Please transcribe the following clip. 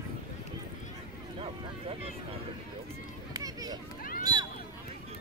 No, not that. That's not big deal. Yeah.